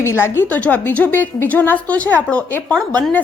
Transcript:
લાગી. તો જો આ બીજો નાસ્તો છે આપણો, એ પણ બંને.